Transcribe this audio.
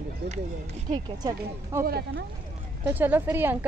ठीक है, चलिए, ओके। तो चलो फिर ये अंकल।